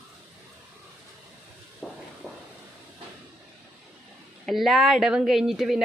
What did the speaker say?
എല്ലാ ഇടവും കഴിഞ്ഞിട്ട് പിന്നെ.